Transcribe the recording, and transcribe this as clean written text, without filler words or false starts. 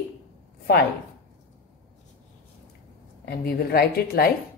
5. And we will write it like